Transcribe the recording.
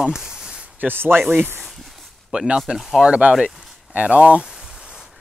Just slightly, but nothing hard about it at all.